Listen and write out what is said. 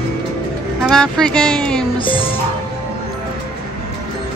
How about free games?